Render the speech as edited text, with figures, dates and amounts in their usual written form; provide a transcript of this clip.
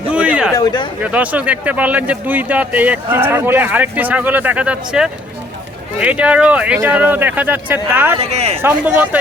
দুই দাঁত। প্রিয় দর্শক দেখতে পারলেন যে দুই দাঁত এই একটি ছাগলে। আরেকটি ছাগলে দেখা যাচ্ছে, এটারও দেখা যাচ্ছে দাঁত সম্ভবত।